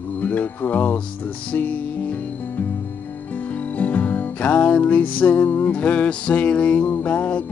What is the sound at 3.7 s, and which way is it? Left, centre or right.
Music, centre.